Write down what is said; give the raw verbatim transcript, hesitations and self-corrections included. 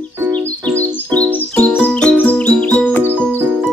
(no speech)